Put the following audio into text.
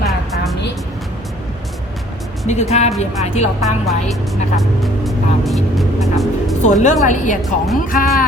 มาตามนี้ นี่คือค่า BMI ที่เราตั้งไว้นะครับ ตามนี้นะครับ ส่วนเรื่องรายละเอียดของค่า